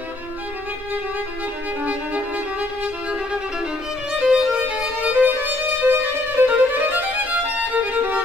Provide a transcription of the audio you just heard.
(no speech)